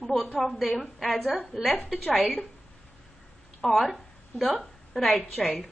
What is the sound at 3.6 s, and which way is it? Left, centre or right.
A woman's voice, centre.